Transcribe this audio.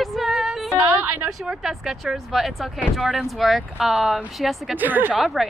Christmas! Now I know she worked at Skechers, but it's okay. Jordan's work. She has to get to her job right